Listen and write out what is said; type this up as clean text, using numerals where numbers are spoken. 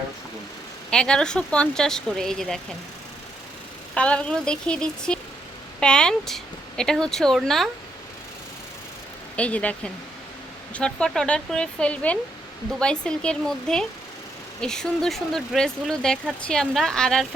1150 করে। এই যে দেখেন, কালারগুলো দেখিয়ে দিচ্ছি। প্যান্ট, এটা হচ্ছে ওড়না। এই যে দেখেন, ঝটপট অর্ডার করে ফেলবেন। দুবাই সিল্কের মধ্যে এই সুন্দর সুন্দর ড্রেসগুলো দেখাচ্ছি আমরা আর আর।